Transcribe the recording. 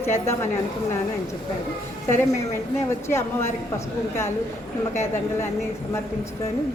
చేద్దామని అనుకున్నాను అని చెప్పారు. సరే, మేము వెంటనే వచ్చి అమ్మవారికి పసుపు కుంకాలు, నిమ్మకాయ దండలు అన్నీ సమర్పించుకొని.